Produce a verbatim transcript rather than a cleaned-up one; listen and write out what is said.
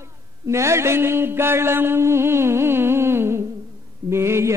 நெடுங்களம் மேய.